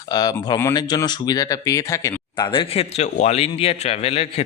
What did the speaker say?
ভ্রমণের জন্য সুবিধাটা পেয়ে থাকেন, তাদের ক্ষেত্রে অল ইন্ডিয়া ট্রাভেলের ক্ষেত্রে।